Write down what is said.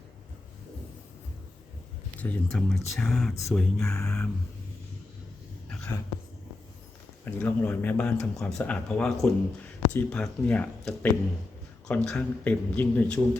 จะเห็นธรรมชาติสวยงาม นะครับ อันนี้ร่องรอยแม่บ้านทำความสะอาด เพราะว่าคนที่พักเนี่ยจะเต็มค่อนข้างเต็มยิ่งในช่วง